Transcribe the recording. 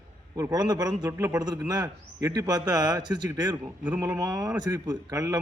ஒரு குழந்தை பிறந்து தொட்டில் படுத்துருக்குன்னா எட்டி பார்த்தா சிரிச்சுக்கிட்டே இருக்கும். நிர்மலமான சிரிப்பு, கள்ளம்.